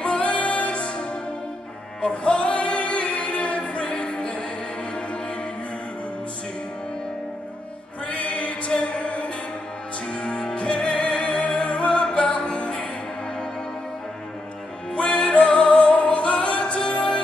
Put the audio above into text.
My eyes or hide everything you see, pretending to care about me when all the time.